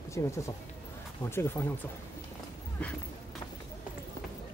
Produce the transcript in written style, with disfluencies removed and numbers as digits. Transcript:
不进来就走，往这个方向走。